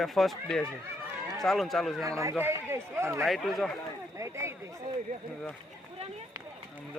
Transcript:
First day છે, ચાલુ ને ચાલુ છે હમણાં. આમ જો, લાઈટું જો, જો. આમ જો.